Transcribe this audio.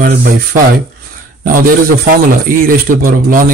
Divided by 5. Now there is a formula, e raised to the power of ln.